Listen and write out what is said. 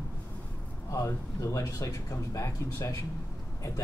The legislature comes back in session. At that